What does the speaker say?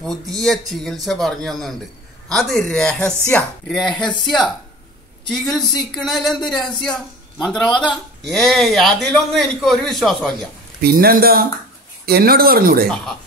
പുതിയ ചികിത്സ പറഞ്ഞു തന്നിട്ടുണ്ട്. അത് രഹസ്യ. രഹസ്യ ചികിത്സിക്കണേലെന്ത് രഹസ്യ? മന്ത്രവാദ? ഏയ്, അതിലൊന്നും എനിക്ക് ഒരു വിശ്വാസമില്ല. പിന്നെന്താ എന്നോട് പറഞ്ഞൂടെ?